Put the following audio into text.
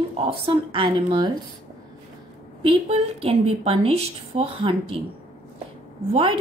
Of some animals, people can be punished for hunting. Why